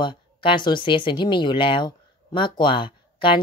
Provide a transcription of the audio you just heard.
การสูญเสียสิ่งที่มีอยู่แล้ว มากกว่าการ